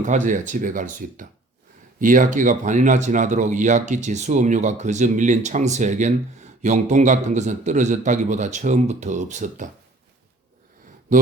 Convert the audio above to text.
가져야 집에 갈 수 있다. 2학기가 반이나 지나도록 2학기치 수업료가 거저 밀린 창서에겐 용돈 같은 것은 떨어졌다기보다 처음부터 없었다.